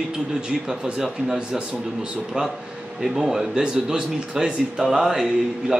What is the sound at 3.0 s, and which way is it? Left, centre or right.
Speech, centre.